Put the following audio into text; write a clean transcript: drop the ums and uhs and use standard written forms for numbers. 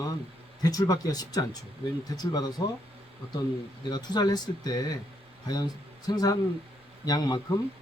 대출 받기가 쉽지 않죠. 왜냐면 대출 받아서 어떤 내가 투자를 했을 때 과연 생산량만큼